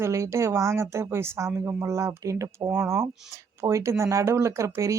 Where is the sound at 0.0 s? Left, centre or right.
Right.